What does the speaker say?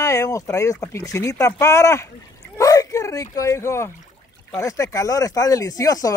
Hemos traído esta piscinita para... ¡Ay, qué rico, hijo! Para este calor está delicioso,